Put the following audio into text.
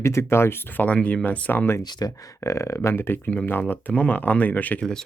Bir tık daha üstü falan diyeyim ben size, anlayın işte. Ben de pek bilmiyorum ne anlattım ama anlayın, o şekilde.